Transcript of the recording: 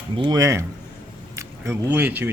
무에 집이.